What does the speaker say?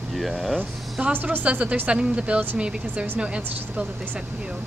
Yes? The hospital says that they're sending the bill to me because there was no answer to the bill that they sent you.